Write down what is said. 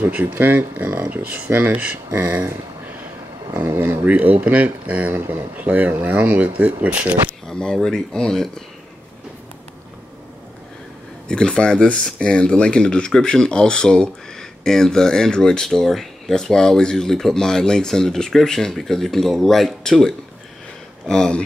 What you think, and I'll just finish, and I'm going to reopen it, and I'm going to play around with it, which I'm already on it. You can find this in the link in the description, also in the Android store. That's why I always usually put my links in the description, because you can go right to it.